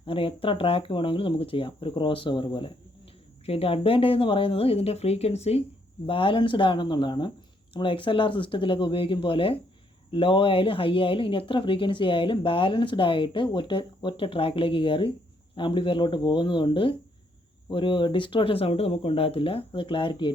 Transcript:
അങ്ങനെ എത്ര ട്രാക്ക് വേണമെങ്കിലും നമുക്ക് ചെയ്യാം, ഒരു ക്രോസ് ഓവർ പോലെ. പക്ഷേ ഇതിന്റെ അഡ്വാൻറ്റേജ് എന്ന് പറയുന്നത് ഇതിന്റെ ഫ്രീക്വൻസി ബാലൻസ്ഡ് ആണെന്നുള്ളതാണ്. നമ്മൾ XLR സിസ്റ്റത്തിലൊക്കെ ഉപയോഗിക്കും പോലെ ലോ ആയാലും ഹൈ ആയാലും ഇനി എത്ര ഫ്രീക്വൻസി ആയാലും ബാലൻസ്ഡ് ആയിട്ട് ഒറ്റ ഒറ്റ ട്രാക്കിലേക്ക് കയറി ആംപ്ലിഫയറിലോട്ട് പോകുന്നതുകൊണ്ട് ഒരു ഡിസ്റ്റോർഷൻ സൗണ്ട് നമുക്കുണ്ടാകത്തില്ല. അത് ക്ലാരിറ്റി.